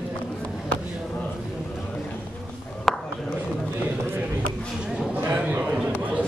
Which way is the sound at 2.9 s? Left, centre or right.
Centre.